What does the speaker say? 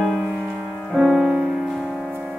(no speech)